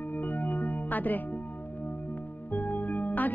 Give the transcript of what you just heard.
ಆದ್ರೆ.